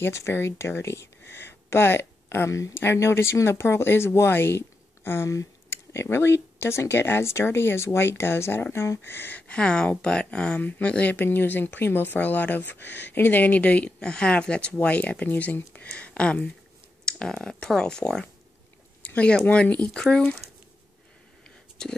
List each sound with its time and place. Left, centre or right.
0.0 s speech: left
2.7 s speech: left
9.5 s speech: centre
11.2 s speech: left; by 18.3 s centre
19.0 s a sound: left
19.4 s speech: left
21.5 s a sound: centre